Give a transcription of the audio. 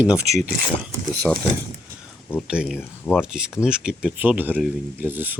І навчитися писати рутенію. Вартість книжки 500 гривень для ЗСУ.